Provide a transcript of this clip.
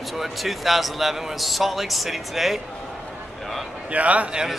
Tour 2011. We're in Salt Lake City today. Yeah, and